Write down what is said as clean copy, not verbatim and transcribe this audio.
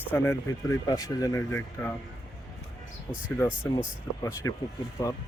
স্থানের ভিতরে পাশে যেন যে একটা মসজিদ আছে, মসজিদের পাশে পুকুর পাড়।